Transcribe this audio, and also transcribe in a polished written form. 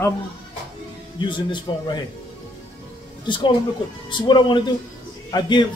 I'm using this phone right here. Just call him real quick. So what I want to do, I give.